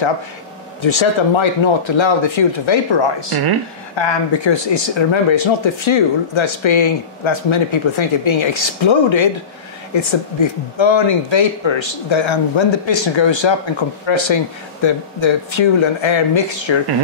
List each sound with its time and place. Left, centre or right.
0.8 s speech: left